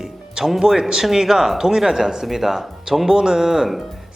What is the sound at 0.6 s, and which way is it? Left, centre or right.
Speech, centre.